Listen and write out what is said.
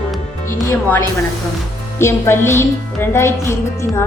இனிய மாலை வணக்கம். எம் பள்ளியில் 2024.